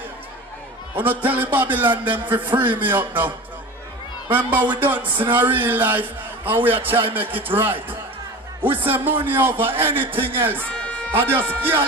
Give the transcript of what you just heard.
I don't tell the Babylon them for free me up now. Remember we don't in a real life and we are trying to make it right. We say money over anything else. I just girl.